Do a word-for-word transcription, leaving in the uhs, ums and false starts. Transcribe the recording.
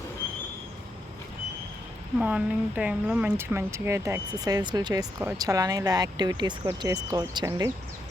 Morning టైంలో మంచి మంచిగా అయితే ఎక్సర్సైజ్లు చేసుకోవచ్చు. అలానే ఇలా యాక్టివిటీస్ కూడా చేసుకోవచ్చు అండి.